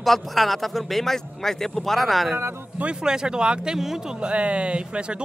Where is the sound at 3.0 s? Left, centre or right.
Centre.